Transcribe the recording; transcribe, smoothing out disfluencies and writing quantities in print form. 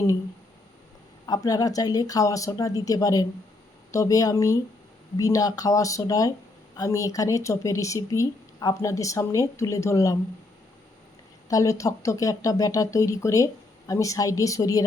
আপনারা চাইলে খাওয়ার সোডা দিতে পারেন, তবে আমি বিনা খাওয়ার সোডায় আমি এখানে চপের রেসিপি আপনাদের সামনে তুলে ধরলাম। তাহলে থকথকে একটা ব্যাটার তৈরি করে আমি সাইডে সরিয়ে।